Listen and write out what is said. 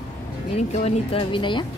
Miren qué bonito, mira allá.